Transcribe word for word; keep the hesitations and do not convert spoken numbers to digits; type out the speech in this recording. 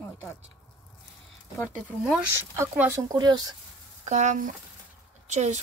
Uitați. Foarte frumos. Acum sunt curios cam ce.